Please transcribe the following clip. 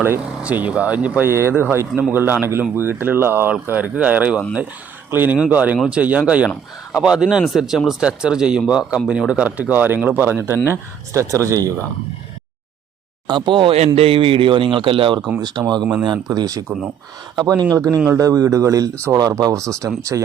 ചെയ്യുക. ഇനിയിപ്പോൾ ഏത് ഹൈറ്റിന് മുകളിലാണെങ്കിലും വീട്ടിലുള്ള ആൾക്കാർക്ക് കയറി വന്ന് ക്ലീനിങ്ങും കാര്യങ്ങളും ചെയ്യാൻ കഴിയണം. അപ്പോൾ അതിനനുസരിച്ച് നമ്മൾ സ്ട്രക്ചർ ചെയ്യുമ്പോൾ കമ്പനിയോട് കറക്റ്റ് കാര്യങ്ങൾ പറഞ്ഞിട്ട് തന്നെ സ്ട്രക്ചർ ചെയ്യുക. അപ്പോൾ എന്റെ ഈ വീഡിയോ നിങ്ങൾക്കെല്ലാവർക്കും ഇഷ്ടമാകുമെന്ന് ഞാൻ പ്രതീക്ഷിക്കുന്നു. അപ്പോൾ നിങ്ങൾക്ക് നിങ്ങളുടെ വീടുകളിൽ solar power system ചെയ്യാൻ.